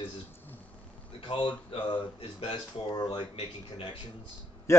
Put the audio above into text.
Is the college is best for like making connections. Yeah.